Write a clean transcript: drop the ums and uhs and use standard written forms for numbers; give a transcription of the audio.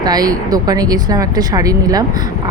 তাই দোকানে গেছিলাম, একটা শাড়ি নিলাম।